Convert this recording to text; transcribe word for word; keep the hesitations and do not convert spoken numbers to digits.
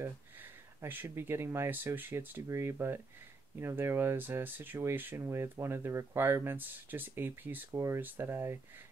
I should be getting my associate's degree, but you know, there was a situation with one of the requirements, just A P scores that I